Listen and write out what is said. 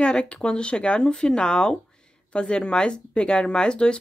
Aqui, quando chegar no final, pegar mais dois